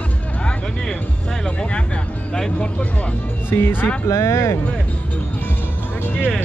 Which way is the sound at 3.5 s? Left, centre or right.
Left.